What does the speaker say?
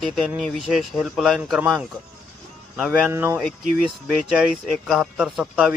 त्यांनी विशेष हेल्पलाईन क्रमांक 9921427127.